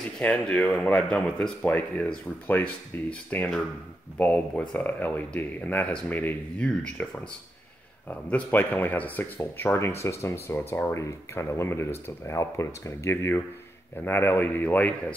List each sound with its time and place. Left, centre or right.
0.2 s speech: centre
8.1 s speech: left